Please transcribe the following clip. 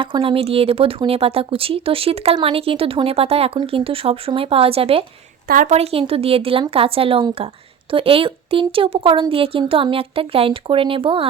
এখন আমি দিয়ে দেবো ধনে পাতা কুচি। তো শীতকাল মানে কিন্তু ধনে পাতা এখন কিন্তু সব সময় পাওয়া যাবে। তারপরে কিন্তু দিয়ে দিলাম কাঁচা লঙ্কা। তো এই তিনটে উপকরণ দিয়ে কিন্তু আমি একটা গ্রাইন্ড করে নেব।